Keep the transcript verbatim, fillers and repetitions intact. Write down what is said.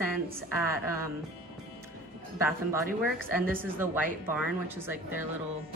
Scents at um, Bath and Body Works, and this is the White Barn, which is like their little